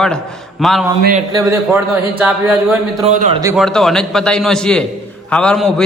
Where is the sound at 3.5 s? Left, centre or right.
Centre.